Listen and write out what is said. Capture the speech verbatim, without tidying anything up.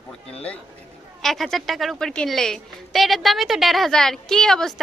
উপর কিনলেই দিয়ে দিবে। এক হাজার টাকার উপর কিনলে। তো এটার দামই তো দেড় হাজার, কি অবস্থা?